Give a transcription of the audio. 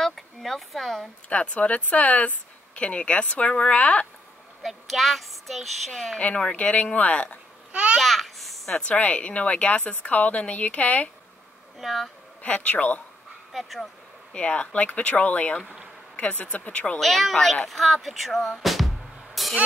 No phone. That's what it says. Can you guess where we're at? The gas station. And we're getting what? Gas. That's right. You know what gas is called in the UK? No. Petrol. Petrol. Yeah, like petroleum, because it's a petroleum product. And like Paw Patrol.